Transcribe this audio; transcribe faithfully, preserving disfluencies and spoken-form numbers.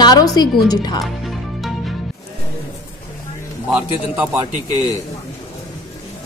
नारों से गूंज उठा। भारतीय जनता पार्टी के।